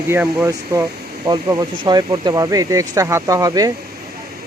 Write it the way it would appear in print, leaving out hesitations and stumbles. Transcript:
Medium বয়স্ক, অল্প বয়সে সবাই পড়তে পারবে। এটা এক্সট্রা হাতা হবে।